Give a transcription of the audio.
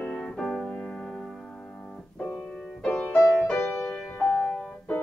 (no speech)